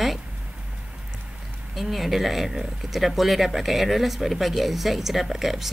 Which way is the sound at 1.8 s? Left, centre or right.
Centre.